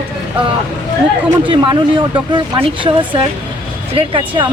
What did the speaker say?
মুখ্যমন্ত্রী মাননীয় ডক্টর মানিক সাহা স্যারের কাছে।